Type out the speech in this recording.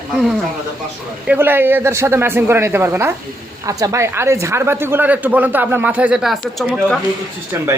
4500 টাকা। এগুলো এদের সাথে ম্যাচিং করে নিতে পারবে না? আচ্ছা ভাই, আর এই ঝাড়বাতিগুলোর একটু বলেন তো, আপনার মাথায় যেটা আছে চমৎকার। ব্লুটুথ সিস্টেম ভাই।